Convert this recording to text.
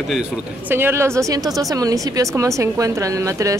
Disfrute. Señor, los 212 municipios, ¿cómo se encuentran en materia de